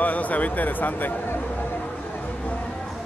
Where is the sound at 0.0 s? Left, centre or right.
Left.